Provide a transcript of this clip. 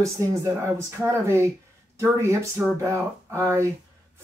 Those things that I was kind of a dirty hipster about. I